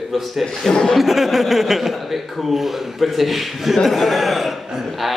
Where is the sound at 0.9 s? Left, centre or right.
Centre.